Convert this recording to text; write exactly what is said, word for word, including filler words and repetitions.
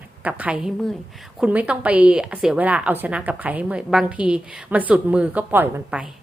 กับใครให้เมื่อย คุณไม่ต้องไปเสียเวลาเอาชนะกับใครให้เมื่อย บางทีมันสุดมือก็ปล่อยมันไป